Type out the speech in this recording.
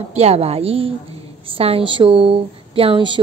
ပြပါ၏။ ဆိုင်ရှို၊ ပြောင်ရှိ